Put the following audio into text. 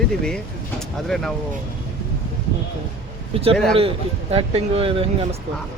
ಇದ್ದೀವಿ, ಆದರೆ ನಾವು ಪಿಕ್ಚರ್ ನೋಡಿ ಆ್ಯಕ್ಟಿಂಗು ಇದು ಹೆಂಗೆ ಅನಿಸ್ತು?